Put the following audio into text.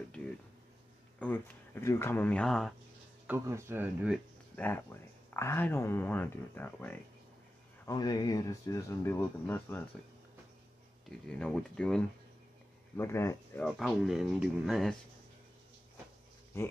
Dude. Oh, if you do Kamehameha, Goku's to do it that way. I don't want to do it that way. Oh, yeah, you just do this and be looking this, like, dude, you know what you're doing? I'm looking at your opponent and doing this.